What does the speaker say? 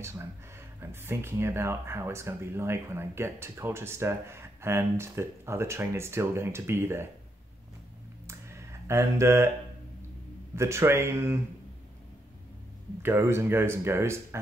And I'm thinking about how it's going to be like when I get to Colchester and the other train is still going to be there. And the train goes and goes and goes.